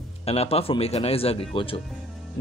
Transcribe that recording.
And apart from mechanized agriculture,